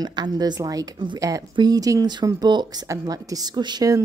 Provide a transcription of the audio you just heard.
And there's like readings from books and like discussions.